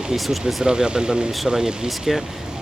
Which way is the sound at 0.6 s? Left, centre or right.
Right.